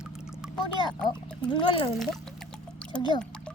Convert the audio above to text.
꼬리야, 물만 나오는데? 저기요.